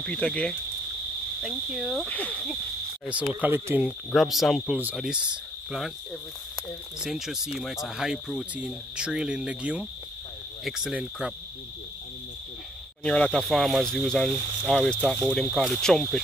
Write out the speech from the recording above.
Peter Gay. Thank you. So we're collecting grab samples of this plant. Centrosema, it's a high protein trailing legume. Excellent crop. A lot of farmers use and always talk about them called the trumpet.